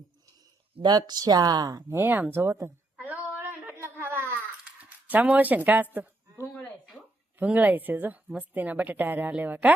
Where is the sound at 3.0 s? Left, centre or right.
Right.